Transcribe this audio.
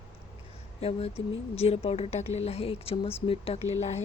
यावरती मी जिरं पावडर टाकलेलं आहे, 1 चम्मच मीठ टाकलेलं आहे.